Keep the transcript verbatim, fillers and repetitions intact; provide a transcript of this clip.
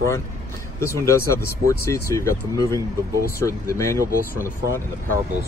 Front. This one does have the sports seat, so you've got the moving the bolster, the manual bolster on the front and the power bolster.